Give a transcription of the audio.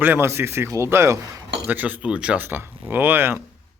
Проблема всіх цих валдаїв зачастую часто буває.